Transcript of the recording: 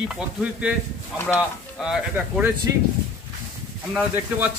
পদ্ধতিতে আমরা এটা করেছি, আপনারা দেখতে পাচ্ছেন।